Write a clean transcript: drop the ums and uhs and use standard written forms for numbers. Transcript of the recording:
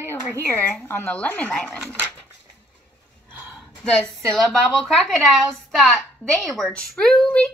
Over here on the Lemon Island. The Syllabubble crocodiles thought they were truly